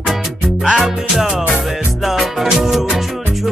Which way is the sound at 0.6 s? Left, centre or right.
Right.